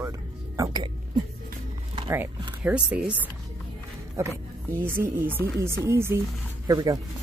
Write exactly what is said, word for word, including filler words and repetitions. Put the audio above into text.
Okay. All right, here's these. Okay, easy, easy, easy, easy. Here we go.